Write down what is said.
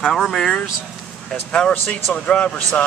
Power mirrors, has power seats on the driver's side.